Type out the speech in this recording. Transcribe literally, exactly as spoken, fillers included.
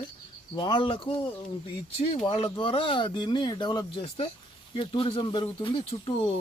వాళ్లకు ఇచ్చి వాళ్ళ ద్వారా దీన్ని డెవలప్ చేస్తే ఈ టూరిజం పెరుగుతుంది చుట్టూ.